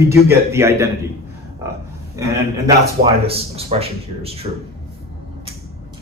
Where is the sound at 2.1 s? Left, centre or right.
Centre.